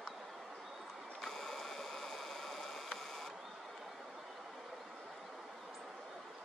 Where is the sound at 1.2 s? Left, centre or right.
Centre.